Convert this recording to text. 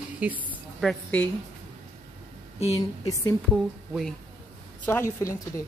His birthday in a simple way. So how are you feeling today?